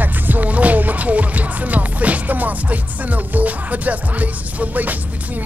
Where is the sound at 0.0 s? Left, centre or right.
Right.